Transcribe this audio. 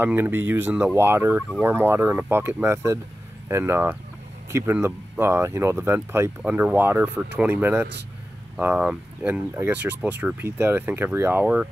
I'm going to be using the water, warm water in a bucket method, and keeping the you know, the vent pipe underwater for 20 minutes. And I guess you're supposed to repeat that, I think, every hour.